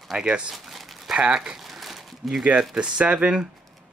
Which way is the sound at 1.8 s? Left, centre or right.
Centre.